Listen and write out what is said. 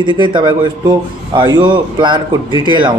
बित्तिकै तपाईँको यस्तो यो प्लानको डिटेल आउँछ।